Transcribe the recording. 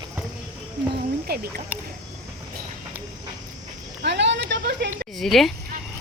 ಮಾವಿನಕಾಯಿ ಬೇಕಾ? ಅನು ತಗೋ. ಇಲ್ಲಿ.